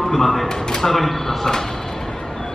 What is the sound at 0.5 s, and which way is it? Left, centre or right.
Speech, left.